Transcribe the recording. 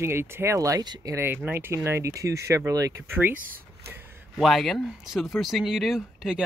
A tail light in a 1992 Chevrolet Caprice wagon. So the first thing you do, take